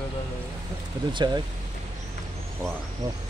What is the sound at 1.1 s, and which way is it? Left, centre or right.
Speech, right.